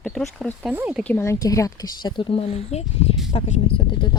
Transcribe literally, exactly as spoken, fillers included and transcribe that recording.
Петрушка росте, ну і такі маленькі грядки ще тут у мене є. Також ми сюди додали.